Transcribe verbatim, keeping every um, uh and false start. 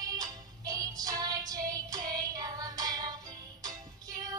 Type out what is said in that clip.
H I J K L M N O P Q.